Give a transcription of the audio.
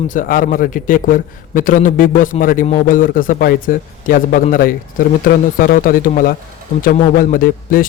तुमचं आर मराठी टेकवर. मित्रांनो, big boss Marathi मोबाईलवर कसं पाहायचं ते आज बघणार आहे. तर मित्रांनो, सर्वात आधी तुम्हाला तुमच्या मोबाईलमध्ये प्ले